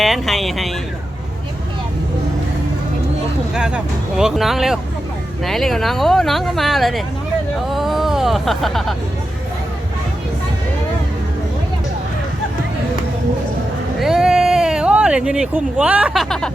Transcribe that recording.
นให้ คุ้มค่าครับ โอ้น้องเร็ว ไหนเล่นกับน้องโอ้น้องก็มาเลยเนี่ยโอ้ เอ้โอ้เล่นอยู่นี่คุ้มกว่า